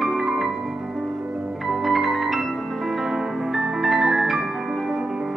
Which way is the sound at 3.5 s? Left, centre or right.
Centre.